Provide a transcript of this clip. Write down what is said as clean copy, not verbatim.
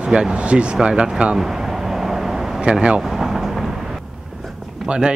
gsky.com can help. But